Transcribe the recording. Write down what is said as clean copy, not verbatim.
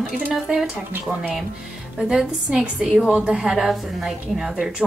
I don't even know if they have a technical name, but they're the snakes that you hold the head of and, like, you know, their